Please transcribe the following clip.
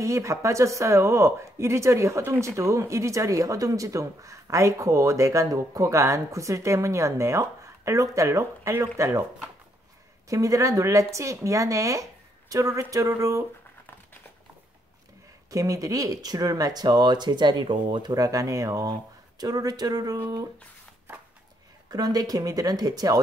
바빠졌어요. 이리저리 허둥지둥 이리저리 허둥지둥. 아이코, 내가 놓고 간 구슬 때문이었네요. 알록달록 알록달록. 개미들아, 놀랐지? 미안해. 쪼르르 쪼르르. 개미들이 줄을 맞춰 제자리로 돌아가네요. 쪼르르 쪼르르. 그런데 개미들은 대체